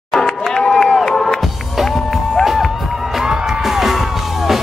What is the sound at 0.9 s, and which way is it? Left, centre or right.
Music, centre.